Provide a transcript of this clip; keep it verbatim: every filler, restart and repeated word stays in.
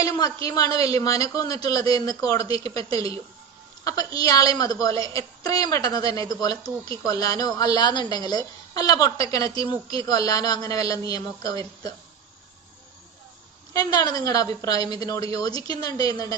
ഹക്കീമാണ് വല്യമ്മാനെ കൊന്നിട്ടുള്ളത് എന്ന് കോടതിയൊക്കെ ഇപ്പൊ തെളിയും. അപ്പൊ ഇയാളെയും അതുപോലെ എത്രയും പെട്ടെന്ന് തന്നെ ഇതുപോലെ തൂക്കി കൊല്ലാനോ അല്ലാന്നുണ്ടെങ്കിൽ വല്ല പൊട്ടക്കിണറ്റി മുക്കി കൊല്ലാനോ അങ്ങനെ വല്ല നിയമമൊക്കെ വരുത്തുക. എന്താണ് നിങ്ങളുടെ അഭിപ്രായം? ഇതിനോട് യോജിക്കുന്നുണ്ട് എന്നുണ്ടെങ്കിൽ?